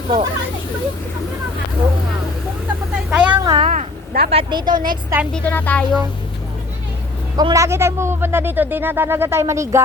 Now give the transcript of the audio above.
Po. Kaya nga, dapat dito next time dito na tayo. Kung lagi tayong pupunta dito, di na talaga tayo maligaw.